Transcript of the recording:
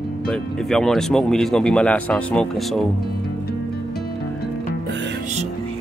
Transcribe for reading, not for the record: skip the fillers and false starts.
But if y'all want to smoke with me, this is gonna be my last time smoking, so.